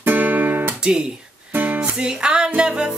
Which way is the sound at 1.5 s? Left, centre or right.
Right.